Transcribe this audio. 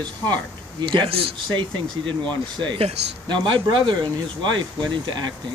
His heart. He had to say things he didn't want to say. Yes. Now, my brother and his wife went into acting.